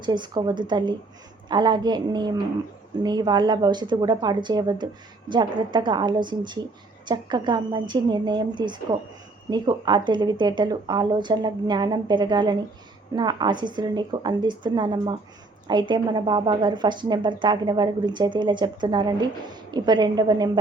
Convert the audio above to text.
చేసుకోవద్దు తల్లి. అలాగే నీ వాళ్ళ భవిష్యత్తు కూడా పాడు చేయవద్దు. జాగ్రత్తగా ఆలోచించి చక్కగా మంచి నిర్ణయం తీసుకో. నీకు ఆ తెలివితేటలు, ఆలోచనల జ్ఞానం పెరగాలని నా ఆశీస్సులు నీకు అందిస్తున్నానమ్మా. అయితే మన బాబాగారు ఫస్ట్ నెంబర్ తాగిన వారి గురించి అయితే ఇలా చెప్తున్నారండి. ఇప్పుడు రెండవ నెంబర్.